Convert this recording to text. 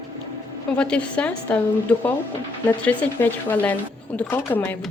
От і все, ставимо в духовку на 35 хвилин. Духовка має бути.